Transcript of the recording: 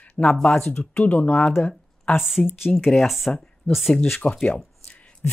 na base do tudo ou nada, assim que ingressa no signo de Escorpião.